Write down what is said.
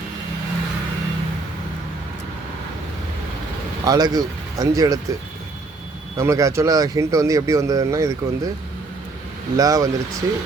அழகு 5 எழுத்து. நம்மளுக்கு ஆக்சுவலாக ஹிண்ட் வந்து எப்படி வந்ததுன்னா, இதுக்கு வந்து லா வந்துருச்சு.